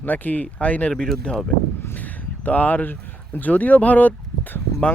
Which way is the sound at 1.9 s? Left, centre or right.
Left.